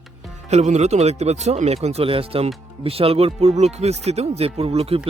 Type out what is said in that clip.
Hello বন্ধুরা, তোমরা দেখতে পাচ্ছ আমি এখন চলে আসলাম বিশালগড় পূর্ব লক্ষ্মীপুর স্থিত যে পূর্ব লক্ষ্মী।